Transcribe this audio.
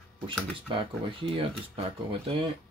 Pushing this back over here, this back over there.